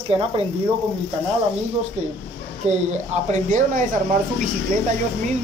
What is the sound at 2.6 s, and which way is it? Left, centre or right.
Speech, right.